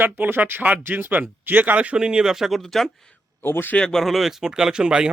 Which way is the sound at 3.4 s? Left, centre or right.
Left.